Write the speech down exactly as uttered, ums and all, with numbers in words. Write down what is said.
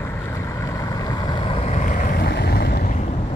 (no speech)